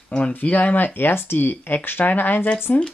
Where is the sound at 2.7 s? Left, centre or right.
Left.